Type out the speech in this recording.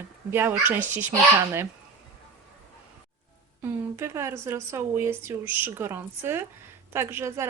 Białe części śmietany. Wywar z rosołu jest już gorący, także zaraz.